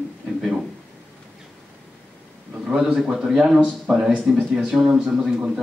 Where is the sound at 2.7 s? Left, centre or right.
Centre.